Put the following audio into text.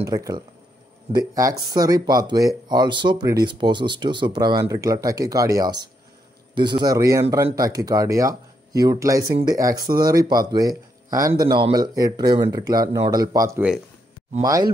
Ventricle. The accessory pathway also predisposes to supraventricular tachycardias. This is a reentrant tachycardia utilizing the accessory pathway and the normal atrioventricular nodal pathway. Mild